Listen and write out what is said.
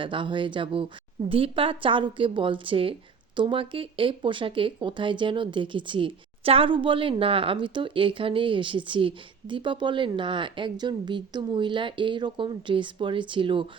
আলাদা হয়ে যাব। দীপা চারুকে বলছে, তোমাকে এই পোশাকে কোথায় যেন দেখেছি। চারু বলে, না, আমি তো এখানেই এসেছি। দীপা বলে, না, একজন বৃদ্ধ মহিলা এই রকম ড্রেস পরেছিল।